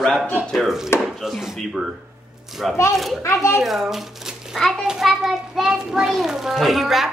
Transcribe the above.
Wrapped it terribly with Justin Bieber wrapping paper. I just wrap this for you, Mom. Hey. You wrapped